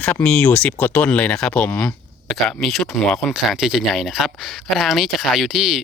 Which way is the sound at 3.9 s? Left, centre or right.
Centre.